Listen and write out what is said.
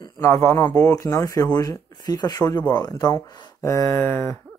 Lavar numa boa, que não enferruja, fica show de bola. Então,